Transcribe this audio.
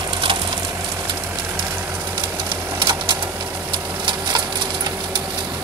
(no speech)